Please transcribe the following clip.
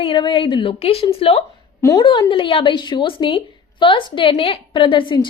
25 locations లో 350 shows ని first డేనే ప్రదర్శించారు.